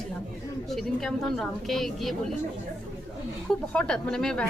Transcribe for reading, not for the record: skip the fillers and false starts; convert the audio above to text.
সেদিনকে আমি তখন রামকে গিয়ে বলি, খুব হঠাৎ, মানে আমি।